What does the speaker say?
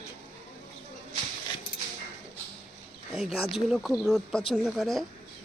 এই গাছগুলো খুব রোদ পছন্দ করে।